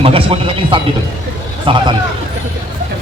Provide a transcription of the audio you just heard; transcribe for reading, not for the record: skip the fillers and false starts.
मगाशी कोणतं 7 देतो, 6 चालेल.